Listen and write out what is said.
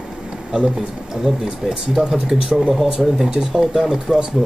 I love these bits. You don't have to control the horse or anything, just hold down the cross button.